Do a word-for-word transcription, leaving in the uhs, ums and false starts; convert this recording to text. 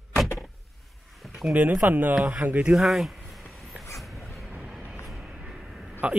Cùng đến với phần uh, hàng ghế thứ hai.